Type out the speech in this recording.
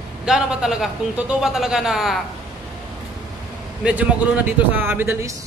Gaano ba talaga, kung totoo ba talaga na medyo magulo na dito sa Middle East.